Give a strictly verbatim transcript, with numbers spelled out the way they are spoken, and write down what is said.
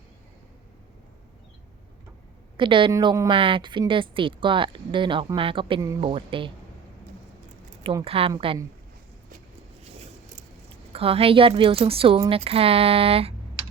ก็เดินลงมา Flinders Street ก็เดินออกมาก็เป็นโบสถ์เลย ตรงข้ามกัน ขอให้ยอดวิวสูงๆนะคะ